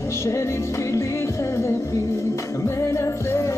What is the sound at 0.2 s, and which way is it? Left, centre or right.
Music, left.